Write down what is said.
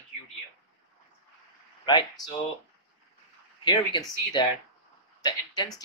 UDL, right? So here we can see that the intensity